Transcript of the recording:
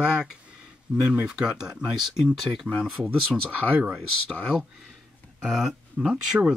Back. And then we've got that nice intake manifold. This one's a high-rise style. Not sure where